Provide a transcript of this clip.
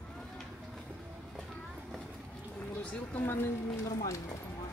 Морозилка в мене нормально.